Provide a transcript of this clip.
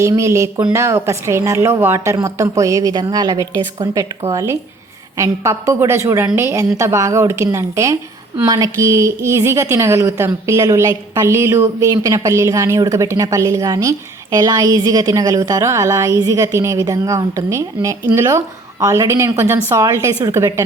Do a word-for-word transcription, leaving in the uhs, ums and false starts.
ఏమీ లేకుండా ఒక స్ట్రైనర్లో వాటర్ మొత్తం పోయే విధంగా అలా పెట్టేసుకొని పెట్టుకోవాలి. అండ్ పప్పు కూడా చూడండి ఎంత బాగా ఉడికిందంటే మనకి ఈజీగా తినగలుగుతాం. పిల్లలు లైక్ పల్లీలు, వేంపిన పల్లీలు కానీ ఉడకబెట్టిన పల్లీలు కానీ ఎలా ఈజీగా తినగలుగుతారో అలా ఈజీగా తినే విధంగా ఉంటుంది. ఇందులో ఆల్రెడీ నేను కొంచెం సాల్ట్ వేసి ఉడకబెట్టాను.